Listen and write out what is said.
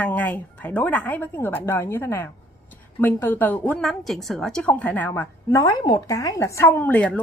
Hàng ngày phải đối đãi với cái người bạn đời như thế nào. Mình từ từ uốn nắn chỉnh sửa chứ không thể nào mà nói một cái là xong liền luôn.